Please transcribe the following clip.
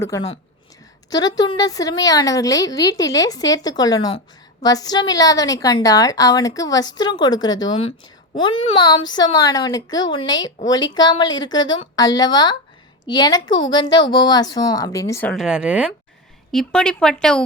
கொடுக்கணும். துரத்துண்ட சிறுமையானவர்களை வீட்டிலே சேர்த்து கொள்ளணும். வஸ்திரம் இல்லாதவனை கண்டால் அவனுக்கு வஸ்திரம் கொடுக்கிறதும் உன் மாம்சமானவனுக்கு உன்னை ஒழிக்காமல் இருக்கிறதும் அல்லவா எனக்கு உகந்த உபவாசம் அப்படின்னு சொல்கிறாரு. இப்படிப்பட்ட.